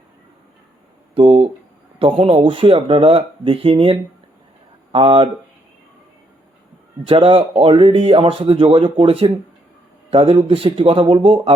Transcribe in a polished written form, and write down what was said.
তো তখন অবশ্যই আপনারা দেখিয়ে নিন। আর যারা অলরেডি আমার সাথে যোগাযোগ করেছেন তাদের উদ্দেশ্যে একটি কথা বলবো।